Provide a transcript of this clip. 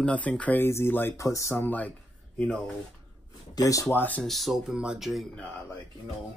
Nothing crazy, like put some, like, you know, dishwashing soap in my drink. Nah, like, you know,